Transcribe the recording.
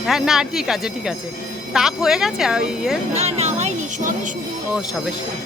হ্যাঁ, না ঠিক আছে, ঠিক আছে। তাপ হয়ে গেছে ওই ইয়ে? না না, হয়নি, সবে শুরু। ও সবে শুরু।